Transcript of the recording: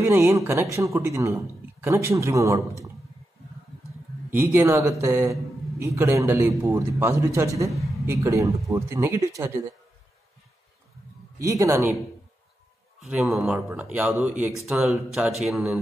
ಏನು ಕನೆಕ್ಷನ್ ಕೊಟ್ಟಿದ್ದೀನಲ್ಲ, ಈ connection remove ಮಾಡ್ಬಿಡ್ತೀನಿ. ಈಗೇನಾಗುತ್ತೆ, ಈ ಕಡೆ ಎಂಡಲ್ಲಿ ಪೂರ್ತಿ ಪಾಸಿಟಿವ್ ಚಾರ್ಜ್ ಇದೆ, ಈ ಕಡೆ ಎಂಡ್ ಪೂರ್ತಿ ನೆಗೆಟಿವ್ ಚಾರ್ಜ್ ಇದೆ. ಈಗ ನಾನು ಈ ರಿಮೂವ್ ಮಾಡ್ಬಿಡೋಣ. ಯಾವುದು ಈ ಎಕ್ಸ್ಟರ್ನಲ್ ಚಾರ್ಜ್ ಏನು.